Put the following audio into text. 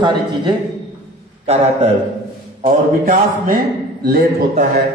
सारी चीजें कराता है और विकास में लेट होता है।